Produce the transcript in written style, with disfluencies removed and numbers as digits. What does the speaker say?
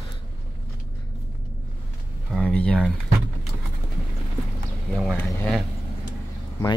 Rồi bây giờ ra ngoài ha. Máy.